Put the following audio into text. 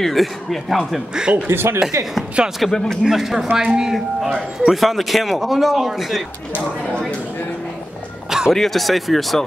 We have found him. Oh, he's trying to escape. He's trying to escape. We must find me. All right. We found the camel. Oh no. What do you have to say for yourself?